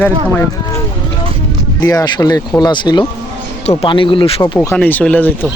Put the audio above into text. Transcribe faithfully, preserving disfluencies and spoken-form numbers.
দিয়ে আসলে খোলা ছিল, তো পানিগুলো সব ওখানেই চলে যেত।